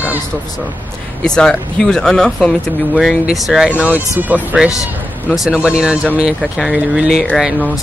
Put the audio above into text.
And stuff. So it's a huge honor for me to be wearing this right now. It's super fresh. No, so nobody in Jamaica can really relate right now.